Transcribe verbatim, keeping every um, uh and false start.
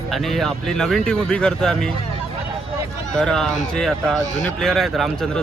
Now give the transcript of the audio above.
आणि आपली नवीन टीम उभी करतोय आम्ही. तर आमचे आता जुने प्लेयर आहेत रामचंद्र.